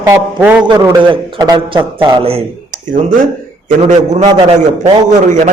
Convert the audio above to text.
போகருடைய கடாட்சத்தாலே. இது வந்து என்னுடைய குருநாதராகிய போகர்.